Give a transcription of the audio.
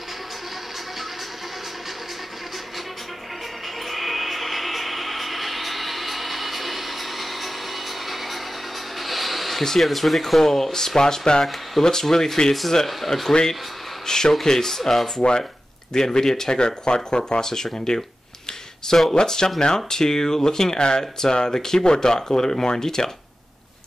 You can see you have this really cool splashback. It looks really 3D. This is a great showcase of what the NVIDIA Tegra quad-core processor can do. So let's jump now to looking at the keyboard dock a little bit more in detail.